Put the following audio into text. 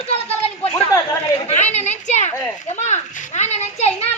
குறுக்கால தலைகாணி போட்டான். குறுக்கால தலைகாணி எதுக்கு? நான் என்ன நினைச்சேன்? ஏம்மா, நான் என்ன நினைச்சேன்? என்ன?